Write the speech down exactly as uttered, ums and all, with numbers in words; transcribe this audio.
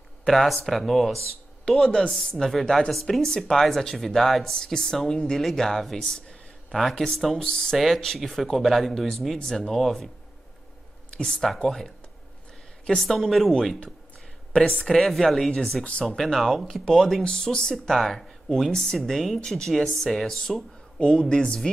Traz para nós todas, na verdade, as principais atividades que são indelegáveis. Tá? A questão sete, que foi cobrada em dois mil e dezenove, está correta. Questão número oito. Prescreve a lei de execução penal que podem suscitar o incidente de excesso ou desvio.